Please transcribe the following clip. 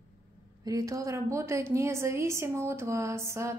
Ритуал работает независимо от вас, от